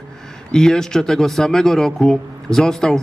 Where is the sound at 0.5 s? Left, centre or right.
Centre.